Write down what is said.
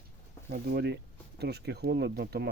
На дворі трошки холодно, то.